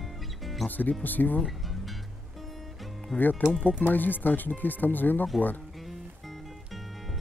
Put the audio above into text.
Não seria possível ver até um pouco mais distante do que estamos vendo agora.